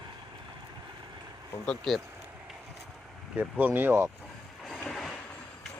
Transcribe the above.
ผมต้องเก็บพวกนี้ออก